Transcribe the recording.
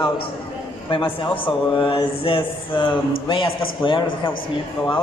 Out by myself, so this way as cosplayer helps me go out.